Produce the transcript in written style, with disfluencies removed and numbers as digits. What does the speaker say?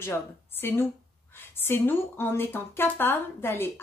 job, c'est nous. C'est nous en étant capables d'aller